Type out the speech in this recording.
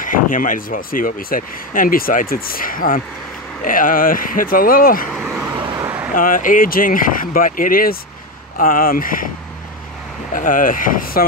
You might as well see what we said. And besides, it's a little aging, but it is some